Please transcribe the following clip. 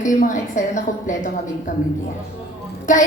Yung mga eksena na kumpleto kaming pamilya. Kahit